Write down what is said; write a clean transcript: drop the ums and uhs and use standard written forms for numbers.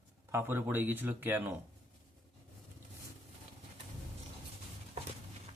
ফাঁপড়ে পড়ে গিয়েছিল কেন?